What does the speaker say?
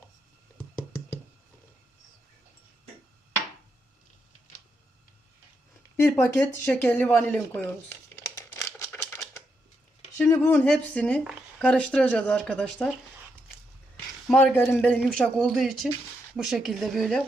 Bir paket şekerli vanilin koyuyoruz. Şimdi bunun hepsini karıştıracağız arkadaşlar. Margarin benim yumuşak olduğu için bu şekilde böyle.